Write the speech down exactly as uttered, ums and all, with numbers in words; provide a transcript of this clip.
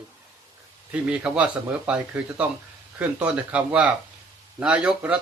ที่มีคำว่าเสมอไปคือจะต้องขึ้นต้นด้วยคำว่า นายกรัฐ